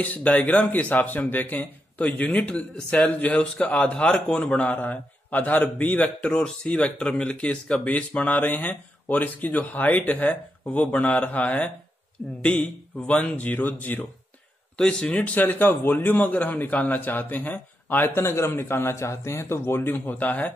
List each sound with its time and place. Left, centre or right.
0.0 s a man's voice: centre
6.3 s a man's voice: centre
14.8 s a man's voice: centre